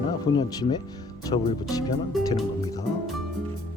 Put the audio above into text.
후년쯤에 접을 붙이면 되는 겁니다.